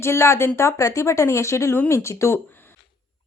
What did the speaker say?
ಜಿಲ್ಲಾದ್ಯಂತ ಪ್ರತಿಭಟನೆಯ ಸಿಡಿಲು ಮಿಂಚಿತು.